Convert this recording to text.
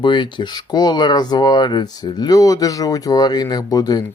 Биті, школи розвалюються, люди живуть в аварійних будинках.